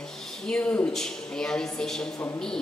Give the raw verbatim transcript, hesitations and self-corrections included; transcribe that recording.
Huge realization for me.